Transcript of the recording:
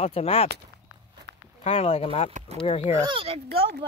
Oh, it's a map. Kind of like a map. We're here. Ooh, let's go.